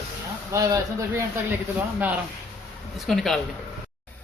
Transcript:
हाँ, bye bye संतोष भैया, and तक लेके चलो। हाँ, मैं आ रहा हूँ इसको निकाल के।